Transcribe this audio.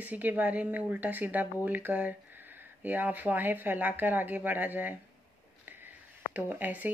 किसी के बारे में उल्टा सीधा बोलकर या अफवाहें फैलाकर आगे बढ़ा जाए। तो ऐसे।